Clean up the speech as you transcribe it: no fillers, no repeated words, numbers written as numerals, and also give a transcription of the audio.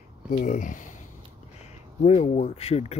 The rail work should come.